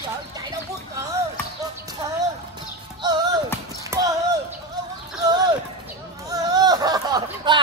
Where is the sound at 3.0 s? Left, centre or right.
Centre.